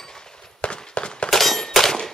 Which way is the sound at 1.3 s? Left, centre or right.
Centre.